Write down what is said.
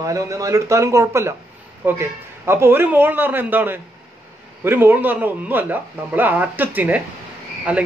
414 എടുത്താലും കുഴപ്പമില്ല. ഓക്കെ, അപ്പോൾ ഒരു മോൾ എന്ന് പറഞ്ഞാൽ എന്താണ്? ഒരു മോൾ എന്ന് പറഞ്ഞാൽ ഒന്നുമല്ല, നമ്മൾ ആറ്റത്തിനെ അല്ലെങ്കിൽ